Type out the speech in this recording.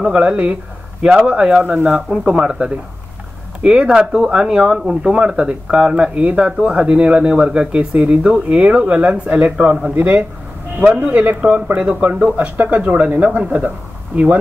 ಅಯಾನುಗಳಲ್ಲಿ ಯಾವ ಅಯಾನನ್ನು ಉಂಟು ಮಾಡ್ತದೆ? ಎ ಧಾತು ಅನ್ಯಾನ್ ಉಂಟು ಮಾಡ್ತದೆ. ಕಾರಣ ಎ ಧಾತು 17ನೇ ವರ್ಗಕ್ಕೆ ಸೇರಿದ್ದು 7 ವೆಲೆನ್ಸ್ ಎಲೆಕ್ಟ್ರಾನ್ ಹೊಂದಿದೆ. ಒಂದು ಎಲೆಕ್ಟ್ರಾನ್ ಪಡೆದುಕೊಂಡು ಅಷ್ಟಕ ಜೋಡಣೆನ ಹೊಂದದ. ಈ.